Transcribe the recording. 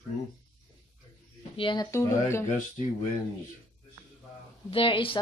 Yan, natulog High kami. Gusty winds. There is a